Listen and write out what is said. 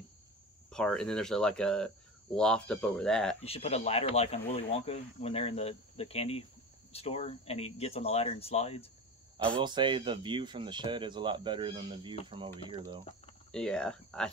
part, and then there's like a loft up over that. You should put a ladder like on Willy Wonka when they're in the candy store and he gets on the ladder and slides. I will say the view from the shed is a lot better than the view from over here, though. Yeah, I